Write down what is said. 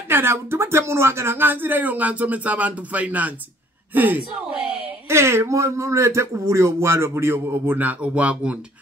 Ddala tuba temulwagala nga nzirayo nga nsomesa abantu finance. Muleete ku buli obwalo buli obwagundi.